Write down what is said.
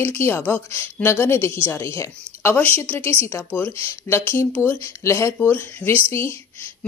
की आवक नगण्य देखी जा रही है। अवध क्षेत्र के सीतापुर, लखीमपुर, लहरपुर, बिस्फी,